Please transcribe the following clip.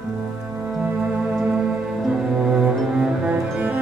(no speech)